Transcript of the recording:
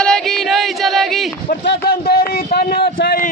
चलेगी नहीं चलेगी। प्रशासन तेरी तानाशाही।